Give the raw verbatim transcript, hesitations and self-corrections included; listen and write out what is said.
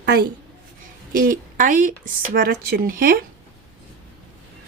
I. ಈ I ಸ್ವರ ಚಿಹ್ನೆ.